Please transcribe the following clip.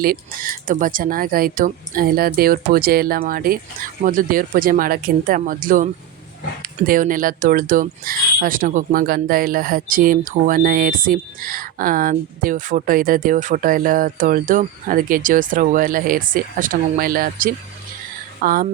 ತುಂಬ ಚೆನ್ನಾಗಾಯಿತು. ಎಲ್ಲ ದೇವ್ರ ಪೂಜೆ ಎಲ್ಲ ಮಾಡಿ, ಮೊದಲು ದೇವ್ರ ಪೂಜೆ ಮಾಡೋಕ್ಕಿಂತ ಮೊದಲು ದೇವ್ರನ್ನೆಲ್ಲ ತೊಳೆದು, ಅರಿಶಿನ ಕುಂಕುಮ ಗಂಧ ಎಲ್ಲ ಹಚ್ಚಿ, ಹೂವನ್ನು ಏರಿಸಿ, ದೇವ್ರ ಫೋಟೋ ಇದ್ದರೆ ದೇವ್ರ ಫೋಟೋ ಎಲ್ಲ ತೊಳೆದು, ಅದಕ್ಕೆ ಗೆಜ್ಜೆ ವಸ್ತ್ರ ಹೂವು ಎಲ್ಲ ಏರಿಸಿ, ಅರಿಶಿನ ಕುಂಕುಮ ಎಲ್ಲ ಹಚ್ಚಿ. ಆಮೇಲೆ.